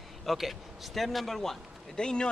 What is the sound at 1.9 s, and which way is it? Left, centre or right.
Speech, left.